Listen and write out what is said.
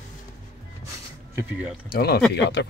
Che figata. È una figata.